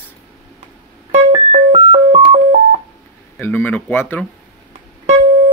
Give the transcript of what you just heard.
El número 4.